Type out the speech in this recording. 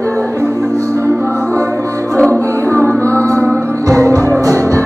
My heart.